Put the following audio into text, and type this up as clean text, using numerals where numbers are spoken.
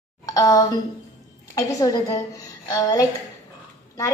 எப்படி சொல்கிறது, லைக்.